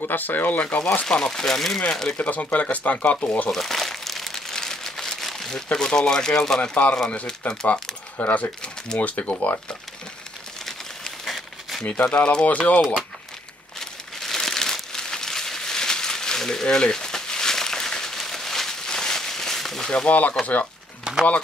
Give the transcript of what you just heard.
Kun tässä ei ollenkaan vastaanottajan nimeä, eli tässä on pelkästään katuosoite. Sitten kun tuollainen keltainen tarra, niin sittenpä heräsi muistikuva, että mitä täällä voisi olla. Eli tällaisia valkoisia.